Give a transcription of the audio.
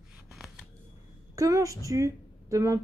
Que manges-tu ? Demande.